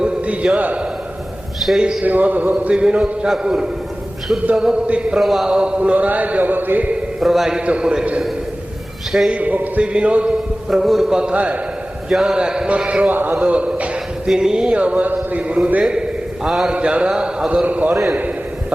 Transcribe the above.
বুদ্ধি যার, সেই শ্রীমৎ ভক্তি বিনোদ ঠাকুর শুদ্ধ ভক্তি প্রবাহ পুনরায় জগতে প্রবাহিত করেছেন। সেই ভক্তি বিনোদ প্রভুর কথায় যার একমাত্র আদর, তিনিই আমার শ্রী গুরুদেব। আর যারা আদর করেন।